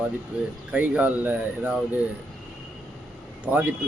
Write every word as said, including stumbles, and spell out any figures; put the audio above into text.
பாதிப்பு, கை காலில் ஏதாவது பாதிப்பு.